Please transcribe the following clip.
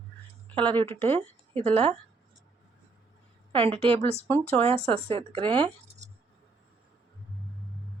கிளறி விட்டுட்டு இதில் 2 table spoon soya sauce சேர்த்துக்கிறேன்.